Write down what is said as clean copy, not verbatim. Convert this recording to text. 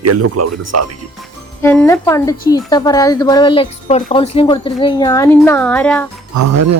Yellow ക്ലൗഡിന് സാധിക്കും. എന്നെ പണ്ട് ചീത്ത പറയാതെ ഇതുപോലെ വല്ല എക്സ്പേർട്ട് കൗൺസിലിംഗ് കൊടുത്തിരുന്നെങ്കിൽ ഞാൻ ഇന്ന് ആരാ? ആരാ?